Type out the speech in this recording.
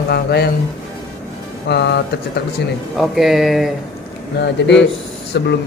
Angka-angka yang tercetak di sini. Oke. Nah, jadi sebelum